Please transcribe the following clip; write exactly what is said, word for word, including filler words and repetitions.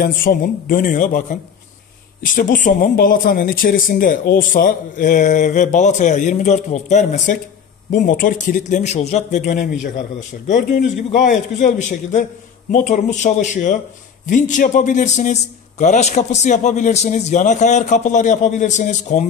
Somun dönüyor bakın. İşte bu somun balatanın içerisinde olsa e, ve balataya yirmi dört volt vermesek bu motor kilitlemiş olacak ve dönemeyecek arkadaşlar. Gördüğünüz gibi gayet güzel bir şekilde motorumuz çalışıyor. Vinç yapabilirsiniz, garaj kapısı yapabilirsiniz, yana kayar kapılar yapabilirsiniz.